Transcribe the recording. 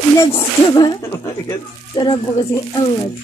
Loves ka ba? Sarap mo kasi angat.